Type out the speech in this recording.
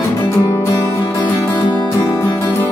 (no speech)